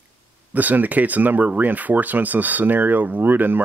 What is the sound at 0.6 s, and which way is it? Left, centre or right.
Speech, right.